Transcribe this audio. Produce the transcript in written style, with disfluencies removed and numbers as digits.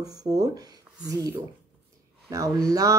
4 0. Now